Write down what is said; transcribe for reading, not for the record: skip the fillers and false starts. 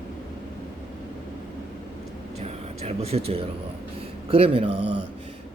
자, 잘 보셨죠, 여러분? 그러면은.